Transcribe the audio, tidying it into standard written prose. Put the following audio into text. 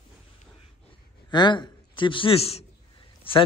He? Tipsiz. Sen